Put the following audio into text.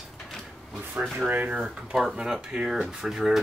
Refrigerator compartment up here and refrigerator